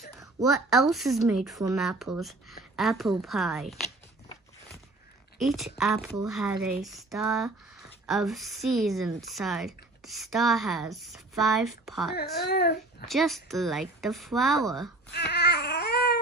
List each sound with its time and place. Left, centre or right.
0.2 s speech: centre
5.4 s speech: centre
12.4 s speech: left
13.0 s speech: centre
15.1 s a sound: left